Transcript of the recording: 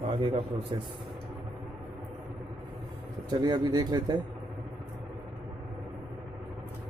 आगे का प्रोसेस। तो चलिए अभी देख लेते हैं।